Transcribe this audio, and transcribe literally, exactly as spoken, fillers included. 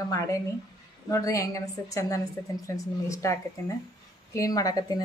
ಮಾಡೇನಿ ನೋಡ್ರಿ. ಹೆಂಗೆ ಅನಿಸ್ತೈತೆ, ಚಂದ ಅನಿಸ್ತೈತಿ ಫ್ರೆಂಡ್ಸ್, ನಿಮ್ಗೆ ಇಷ್ಟ ಆಕತ್ತೀನಿ. ಕ್ಲೀನ್ ಮಾಡಾಕತ್ತೀನಿ.